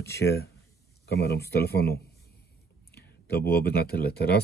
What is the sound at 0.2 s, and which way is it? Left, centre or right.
A man's voice, left.